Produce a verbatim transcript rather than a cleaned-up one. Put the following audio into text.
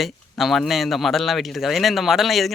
நம்ம அண்ணன் இந்த மடல்லாம் வெட்டிட்டு இருக்காங்க. ஏன்னா இந்த மடல்லாம் எதுக்கு?